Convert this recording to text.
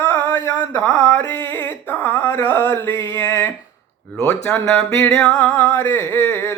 અંધારી તારલીએ લોચન બીડ્યા રે.